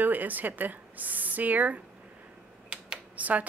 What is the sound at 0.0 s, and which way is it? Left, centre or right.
Speech, right.